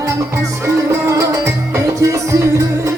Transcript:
Aşkıma leke sürür.